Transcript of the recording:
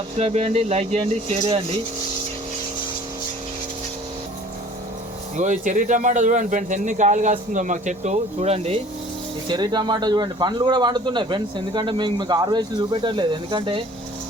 Subscribe చేయండి, like చేయండి, share చేయండి. ఇగో ఈ చెర్రీ టమాటా చూడండి ఫ్రెండ్స్, ఎన్ని కాయలు కాస్తుందో మాకు చెట్టు చూడండి. ఈ చెర్రీ టమాటా చూడండి, పండ్లు కూడా పండుతున్నాయి ఫ్రెండ్స్. ఎందుకంటే మేము మీకు హార్వెస్ట్ చూపెట్టట్లేదు, ఎందుకంటే